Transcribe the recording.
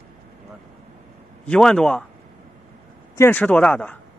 1万多。电池多大的？